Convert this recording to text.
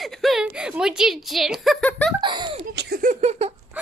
Mucicin.